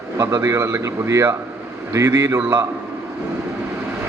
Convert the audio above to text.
പദ്ധതികൾ അല്ലെങ്കിൽ പുതിയ രീതിയിലുള്ള.